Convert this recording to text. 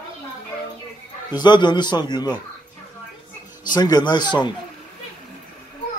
Is that the only song you know? Sing a nice song.